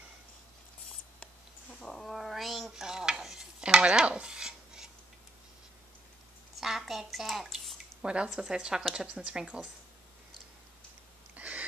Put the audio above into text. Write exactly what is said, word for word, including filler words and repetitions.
Sprinkles. And what else? Chocolate chips. What else besides chocolate chips and sprinkles?